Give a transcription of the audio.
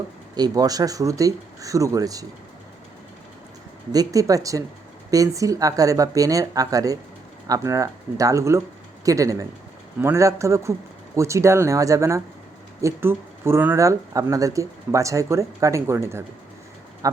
এই বর্ষার শুরুতেই শুরু করেছি। দেখতেই পাচ্ছেন পেন্সিল আকারে বা পেনের আকারে আপনারা ডালগুলো কেটে নেবেন। মনে রাখতে হবে খুব কচি ডাল নেওয়া যাবে না, একটু পুরনো ডাল আপনাদেরকে বাছাই করে কাটিং করে নিতে হবে।